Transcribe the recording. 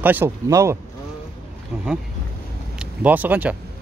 Кайсыл? Мынабы? Баасы канча?